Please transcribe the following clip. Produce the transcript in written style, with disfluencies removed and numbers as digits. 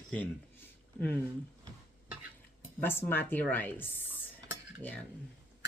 Thin. Basmati rice. Yan.